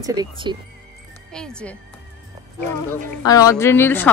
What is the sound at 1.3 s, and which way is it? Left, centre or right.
Speech, centre.